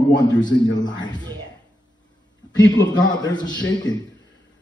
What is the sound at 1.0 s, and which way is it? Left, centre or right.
Speech, centre.